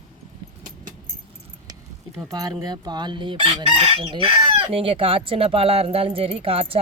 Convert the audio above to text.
இப்போ பாருங்கள், பால் எப்படி வந்துட்டு. நீங்கள் காய்ச்சின பாலாக இருந்தாலும் சரி, காய்ச்ச.